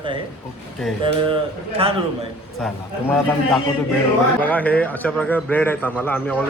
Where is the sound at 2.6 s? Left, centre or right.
Centre.